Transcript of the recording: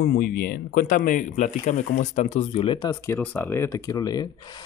Muy bien. Cuéntame, platícame cómo están tus violetas. Quiero saber, te quiero leer.